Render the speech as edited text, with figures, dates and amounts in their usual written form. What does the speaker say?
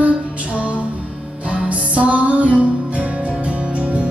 좋았어요.